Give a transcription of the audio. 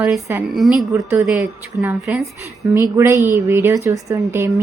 Memories అన్నీ గుర్తు తెచ్చుకున్నాం ఫ్రెండ్స్. మీకు కూడా ఈ వీడియో చూస్తుంటే.